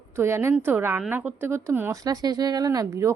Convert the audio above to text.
তো জানেন তো, রান্না করতে করতে মশলা শেষ হয়ে গেলে না বিরক্ত।